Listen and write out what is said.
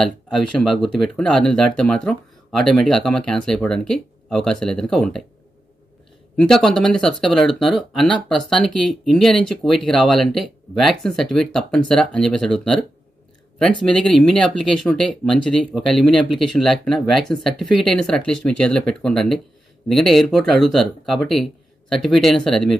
ఆ విషయం బాగా గుర్తుపెట్టుకుని 6 నెలలు దాటితే మాత్రం ఆటోమేటిక్గా అకామా క్యాన్సిల్ అయిపోవడానికి అవకాశాలు ఏదైనా ఉంటాయి. ఇంకా కొంతమంది సబ్స్క్రైబర్లు అడుగుతున్నారు, అన్న ప్రస్తుతానికి ఇండియా నుంచి కువైట్కి రావాలంటే వ్యాక్సిన్ సర్టిఫికేట్ తప్పనిసరా అని చెప్పేసి అడుగుతున్నారు. ఫ్రెండ్స్, మీ దగ్గర ఇమ్యూని అప్లికేషన్ ఉంటే మంచిది. ఒకవేళ ఇమ్యూని అప్లికేషన్ లేకపోయినా వ్యాక్సిన్ సర్టిఫికేట్ అయినా సరే అట్లీస్ట్ మీ చేతిలో పెట్టుకుని రండి. ఎందుకంటే ఎయిర్పోర్ట్లో అడుగుతారు కాబట్టి సర్టిఫికేట్ అయినా సరే అది మీరు.